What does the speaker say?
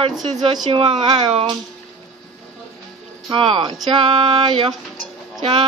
二次做兴旺爱哦，哦，加油，加。